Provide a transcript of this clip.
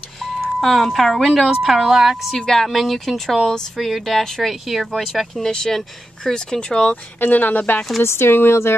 Power windows, power locks, you've got menu controls for your dash right here, voice recognition, cruise control, and then on the back of the steering wheel there